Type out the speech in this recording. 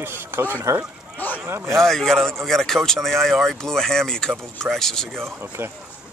Coaching hurt? Yeah, we got a coach on the IR. He blew a hammy a couple of practices ago. Okay.